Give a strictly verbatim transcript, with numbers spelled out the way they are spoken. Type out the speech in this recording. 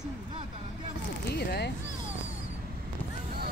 Questo tira, eh.